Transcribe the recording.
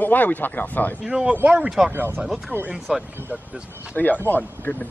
Why are we talking outside? You know what? Why are we talking outside? Let's go inside and conduct business. Yeah, come on, Goodman.